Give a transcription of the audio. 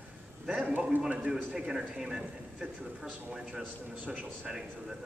Then what we want to do is take entertainment and fit to the personal interest and the social settings of the,